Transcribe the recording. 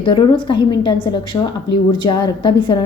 दररोज काही मिनिटांचं लक्ष आपली ऊर्जा, रक्ताभिसरण.